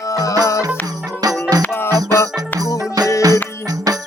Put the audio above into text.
বাবা ফুলেরই।